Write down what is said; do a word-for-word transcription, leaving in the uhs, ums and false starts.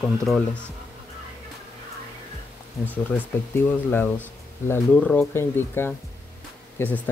Controles en sus respectivos lados. La luz roja indica que se está